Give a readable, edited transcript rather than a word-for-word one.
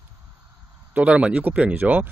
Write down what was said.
또 다른 말 입구병이죠.